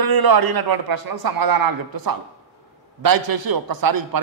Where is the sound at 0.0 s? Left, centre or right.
Right.